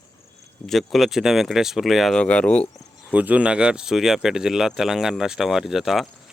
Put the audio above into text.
జక్కుల చిన్న వెంకటేశ్వర్లు యాదవ్ గారు, హుజూర్ నగర్, సూర్యాపేట జిల్లా, తెలంగాణ రాష్ట్రం వారి జత.